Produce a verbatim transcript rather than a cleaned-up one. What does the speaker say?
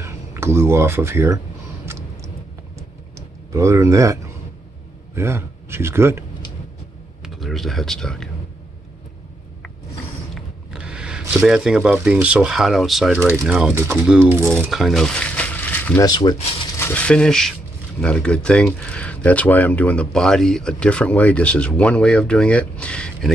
Glue off of here. But other than that, yeah, she's good. So there's the headstock. It's a bad thing about being so hot outside right now. The glue will kind of mess with the finish. Not a good thing. That's why I'm doing the body a different way. This is one way of doing it. And